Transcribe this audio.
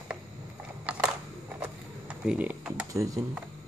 Read it. It doesn't.